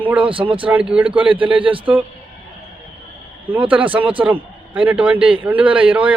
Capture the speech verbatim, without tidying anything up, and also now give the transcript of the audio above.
మూడవ సంవత్సరానికి వీడుకోలు తెలియజేస్తూ, నూతన సంవత్సరం అయినటువంటి రెండు వేల ఇరవై.